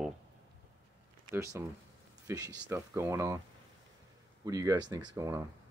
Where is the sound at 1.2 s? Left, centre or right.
Centre.